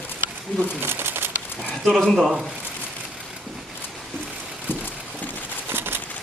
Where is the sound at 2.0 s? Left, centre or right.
Centre.